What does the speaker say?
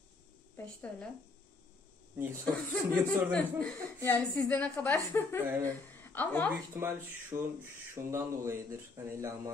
5 TL. Niye sordun? Niye sordun? Yani sizde ne kadar? Aynen. Ama O büyük ihtimal şundan dolayıdır. Hani lahmacun.